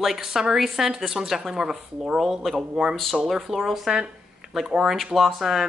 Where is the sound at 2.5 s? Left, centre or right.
Centre.